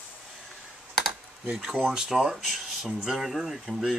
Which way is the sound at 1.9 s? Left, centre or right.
Centre.